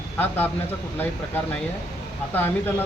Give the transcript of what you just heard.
हा दाबण्याचा कुठलाही प्रकार नाही आहे. आता आम्ही त्यांना.